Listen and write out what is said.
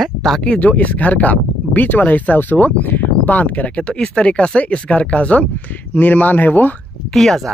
ताकि जो इस घर का बीच वाला हिस्सा है उसे वो बांध के रखे। तो इस तरीका से इस घर का जो निर्माण है वो किया जा।